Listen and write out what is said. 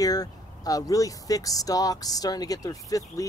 Here, really thick stalks, starting to get their fifth leaf.